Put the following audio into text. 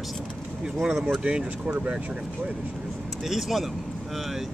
He's one of the more dangerous quarterbacks you're going to play this year. He's one of them.